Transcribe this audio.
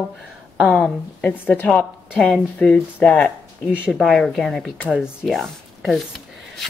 It's the top 10 foods that you should buy organic because, yeah, because